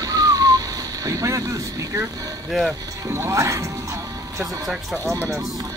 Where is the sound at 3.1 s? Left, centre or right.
Right.